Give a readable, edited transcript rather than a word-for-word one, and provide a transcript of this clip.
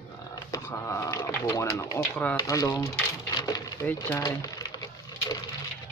Nakabunga na ng okra, talong, pechay.